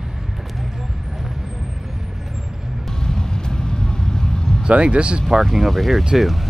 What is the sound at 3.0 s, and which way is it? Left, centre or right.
Vehicle, left.